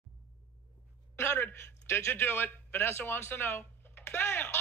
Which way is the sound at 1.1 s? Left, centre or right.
Left.